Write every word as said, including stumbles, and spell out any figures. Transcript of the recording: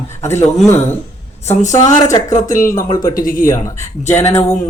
അതിലൊന്ന്, സംസാര ചക്രത്തിൽ നമ്മൾ പെട്ടിരിക്കുകയാണ്. ജനനവും.